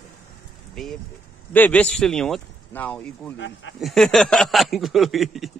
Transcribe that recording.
Bebe. Bebê esse estrelinha ontem? Não, engoli. Engoli.